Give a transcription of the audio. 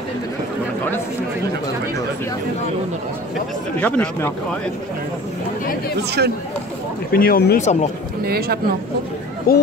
Momentan ist es 400 Euro. Ich habe nicht mehr. Das ist schön. Ich bin hier im Müllsammler. Nee, ich habe noch. Oh.